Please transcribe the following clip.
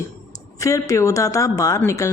فیر پیو دا تاں باہر نکلنا۔